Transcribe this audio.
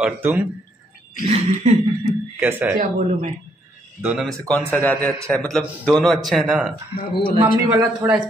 और तुम कैसा है? क्या बोलूं मैं? दोनों में से कौन सा ज्यादा अच्छा है? मतलब दोनों अच्छे हैं ना? बाबू। मम्मी वाला थोड़ा।